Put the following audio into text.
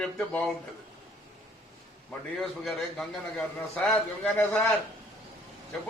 చెప్తే బాగుంటుంది. మా డిఎస్పీ గారే గంగన్న గారు, సార్ గంగన్న సార్ చెప్పు.